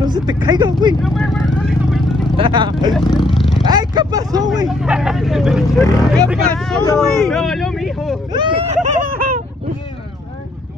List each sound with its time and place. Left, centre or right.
0.0 s speech: centre
1.0 s vehicle: centre
2.3 s speech: centre
3.0 s speech: centre
3.3 s roaring cats: centre
3.6 s speech: centre
4.6 s speech: centre
7.0 s vehicle: centre
8.3 s speech: centre